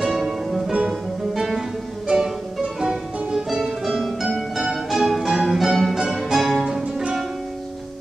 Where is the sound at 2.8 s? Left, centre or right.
Centre.